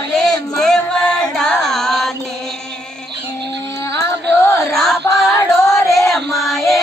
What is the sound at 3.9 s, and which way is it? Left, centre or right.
Music, left.